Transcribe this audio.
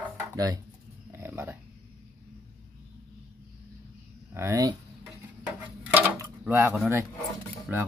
Đây, vào đây. Đấy. Loa của nó đây. Loa.